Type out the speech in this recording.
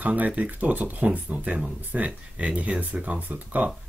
考えていくと、ちょっと本日のテーマのですね、二変数関数とか、